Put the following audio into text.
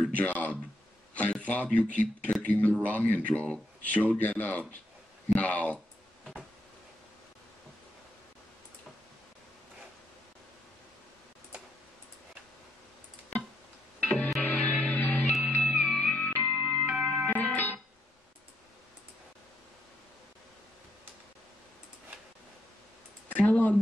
Job. I thought you keep picking the wrong intro, so get out. Now. Kellogg.